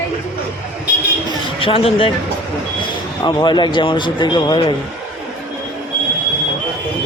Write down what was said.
শান্তন দেখ, আমার ভয় লাগছে, আমার এসব দেখলে ভয় লাগে।